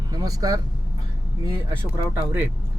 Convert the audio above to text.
नमस्कार, मी अशोकराव टावरे.